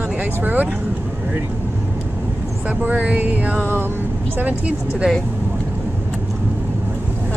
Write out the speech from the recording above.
On the ice road. Alrighty. February 17th today.